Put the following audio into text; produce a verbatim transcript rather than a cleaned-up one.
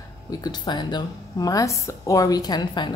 We could find the mass, or we can find